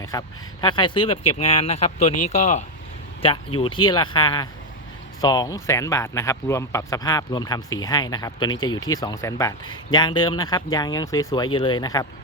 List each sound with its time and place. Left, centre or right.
0.0 s speech: centre